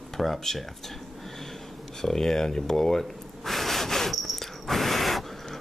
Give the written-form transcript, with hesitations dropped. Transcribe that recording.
Prop shaft. So yeah, and you blow it.